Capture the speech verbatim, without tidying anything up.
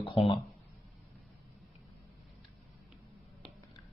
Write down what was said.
空了。